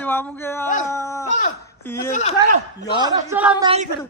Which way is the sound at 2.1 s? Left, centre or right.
Left.